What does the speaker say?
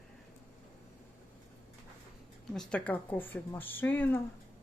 Ось така кофемашина.